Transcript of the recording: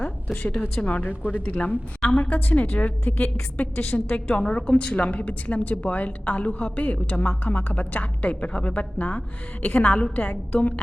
তো সেটা হচ্ছে আমি অর্ডার করে দিলাম। আমার কাছে না এটার থেকে এক্সপেকটেশনটা একটু অন্যরকম ছিল। আমি ভেবেছিলাম যে বয়েলড আলু হবে, ওইটা মাখা মাখা বা চাট টাইপের হবে, বাট না, এখানে আলুটা একদম।